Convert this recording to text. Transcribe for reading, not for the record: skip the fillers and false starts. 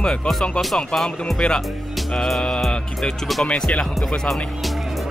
0-0 Pahang bertemu Perak. Kita cuba komen sikit lah untuk first half ni.